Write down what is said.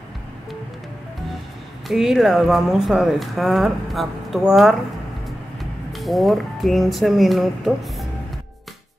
Y la vamos a dejar actuar por 15 minutos.